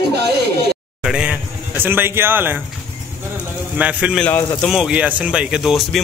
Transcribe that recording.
खड़े हैं। हसन भाई, क्या हाल है? महफिल मिलाद ख़त्म हो गई। हसन भाई के दोस्त भी।